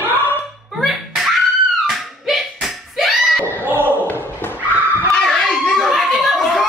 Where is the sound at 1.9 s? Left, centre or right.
Centre.